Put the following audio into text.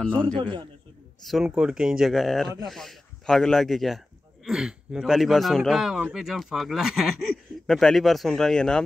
सुनकोट कहीं जगह है यार, फागला के क्या, मैं पहली बार सुन रहा हूँ। वहाँ पे जहाँ फागला है, मैं पहली बार सुन रहा हूँ ये नाम।